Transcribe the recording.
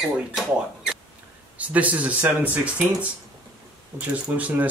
Pulley taut. So this is a 7/16. We'll just loosen this.